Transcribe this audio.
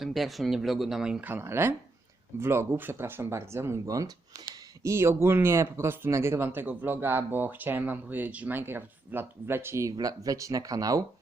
Tym pierwszym nie vlogu na moim kanale. Vlogu, przepraszam bardzo, mój błąd. I ogólnie po prostu nagrywam tego vloga, bo chciałem wam powiedzieć, że Minecraft wleci na kanał.